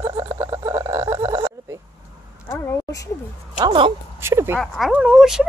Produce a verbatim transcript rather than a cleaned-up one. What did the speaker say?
Should it be? I don't know. What should it be? I don't know. Should it be? I, I don't know. What should